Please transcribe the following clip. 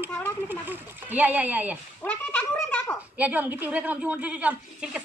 Oda kene tem agu keda. Iya, iya, iya, iya. Oda kene agu ren da ko. Iya, jom giti ure kanam, jom, jom, jom. Chilke.